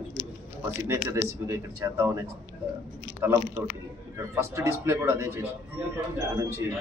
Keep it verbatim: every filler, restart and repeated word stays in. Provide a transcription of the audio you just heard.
మా సిగ్నేచర్ రెసిపీగా ఇక్కడ చేద్దామనే తలంపుతోటి ఇక్కడ ఫస్ట్ డిస్ప్లే కూడా అదే చేసాం. ఇక్కడ నుంచి.